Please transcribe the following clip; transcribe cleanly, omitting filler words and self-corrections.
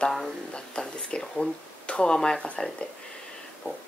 たんだったんですけど、本当甘やかされて。